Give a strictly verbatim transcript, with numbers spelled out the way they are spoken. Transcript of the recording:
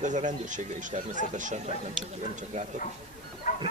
Ez a rendőrségre is természetesen, tehát nem csak, nem csak rátok.